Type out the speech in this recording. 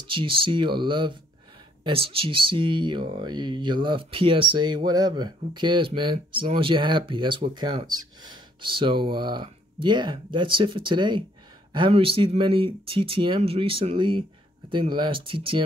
SGC or love SGC or you love PSA, whatever. Who cares, man? As long as you're happy, that's what counts. So, yeah, that's it for today. I haven't received many TTMs recently. I think the last TTM